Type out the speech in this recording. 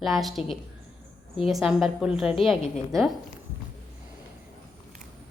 ಲಾಸ್ಟಿಗೆ. ಈಗ ಸಾಂಬಾರು ಫುಲ್ ರೆಡಿಯಾಗಿದೆ ಇದು.